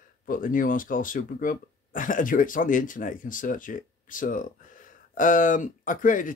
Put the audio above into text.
But the new one's called Supergrub. Anyway, it's on the internet, you can search it. So I created a